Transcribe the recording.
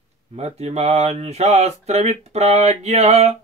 मतिमान् शास्त्रवित् प्राज्ञः।